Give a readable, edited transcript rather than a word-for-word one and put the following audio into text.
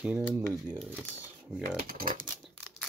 Tina and Lugias. We got, what?